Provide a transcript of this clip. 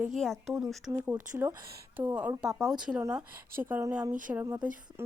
গিয়ে এত দুষ্টুমি করছিল, তো ওর পাপাও ছিল না, সে কারণে আমি সেরকমভাবে।